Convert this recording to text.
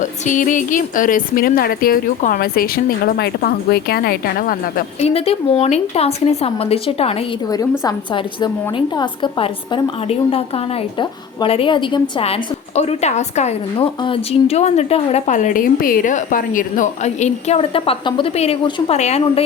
ശ്രീരേഖയും റസ്മിനും നടത്തിയ ഒരു കോൺവെർസേഷൻ നിങ്ങളുമായിട്ട് പങ്കുവയ്ക്കാനായിട്ടാണ് വന്നത്. ഇന്നത്തെ മോർണിംഗ് ടാസ്കിനെ സംബന്ധിച്ചിട്ടാണ് ഇരുവരും സംസാരിച്ചത്. മോർണിംഗ് ടാസ്ക് പരസ്പരം അടിയുണ്ടാക്കാനായിട്ട് വളരെയധികം ചാൻസ് ഒരു ടാസ്ക് ആയിരുന്നു. ജിൻഡോ വന്നിട്ട് അവിടെ പലരുടെയും പേര് പറഞ്ഞിരുന്നു. എനിക്ക് അവിടുത്തെ 19 പേരെക്കുറിച്ചും പറയാനുണ്ട്.